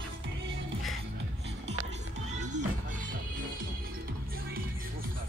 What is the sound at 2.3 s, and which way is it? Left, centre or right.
Music, right.